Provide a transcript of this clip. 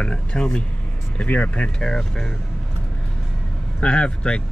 Tell me if you're a Pantera fan. I have like